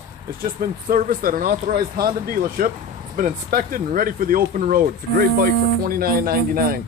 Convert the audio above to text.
It's just been serviced at an authorized Honda dealership. It's been inspected and ready for the open road. It's a great bike for $29.99.